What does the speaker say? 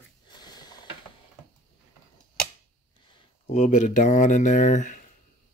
A little bit of Dawn in there.